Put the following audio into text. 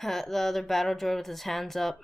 The other battle droid with his hands up.